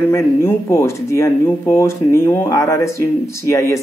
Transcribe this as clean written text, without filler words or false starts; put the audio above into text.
में new post, जी हाँ, new post, new RRS in CISF।